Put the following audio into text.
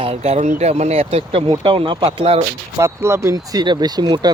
আর কারণ এটা মানে এত একটা মোটাও না, পাতলা পাতলা পিনছি, এটা বেশি মোটা।